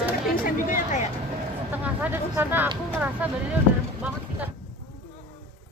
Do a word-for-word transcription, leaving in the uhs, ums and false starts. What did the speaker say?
Pingsan juga ya kayak? Setengah sadar sih, karena aku ngerasa badannya udah remuk banget sih, Kak.